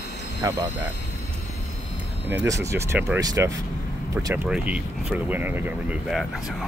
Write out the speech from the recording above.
How about that? And then this is just temporary stuff for temporary heat for the winter. They're going to remove that. So.